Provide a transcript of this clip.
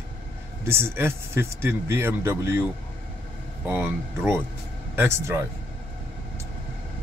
This is F15 BMW on the road, xDrive.